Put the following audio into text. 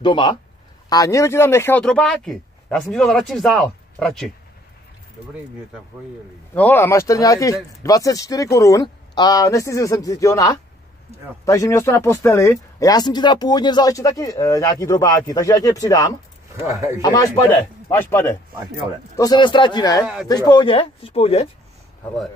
Doma a někdo ti tam nechal drobáky. Já jsem ti to radši vzal, radši. Dobrý, mě tam chodili. No a máš tady nějakých 24 korun a nestydil jsem ti to, na? Jo. Takže měl jsi to na posteli. A já jsem ti teda původně vzal ještě taky nějaký drobáky, takže já ti je přidám. A máš pade, máš pade. Máš pade. To se nestratí, ne? Jsi v pohodě? Jsi v pohodě? Hele.